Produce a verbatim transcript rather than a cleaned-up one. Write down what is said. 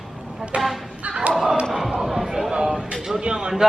가자.